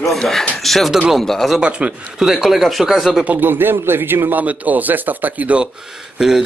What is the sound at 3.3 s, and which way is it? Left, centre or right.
A man's voice, right.